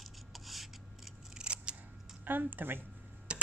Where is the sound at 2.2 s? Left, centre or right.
Right.